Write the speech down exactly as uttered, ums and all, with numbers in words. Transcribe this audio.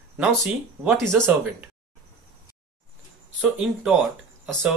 Now see what is a servant. So in tort, a servant